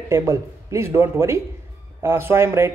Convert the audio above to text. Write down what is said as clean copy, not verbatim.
Table. Please don't worry. So I am writing.